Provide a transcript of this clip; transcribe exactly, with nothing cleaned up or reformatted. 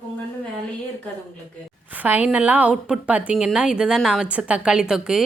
பொங்கன்னு வேலையே இருக்காது உங்களுக்கு. ஃபைனலாக அவுட்புட் பார்த்தீங்கன்னா இதுதான் நான் வச்ச தக்காளி தொக்கு.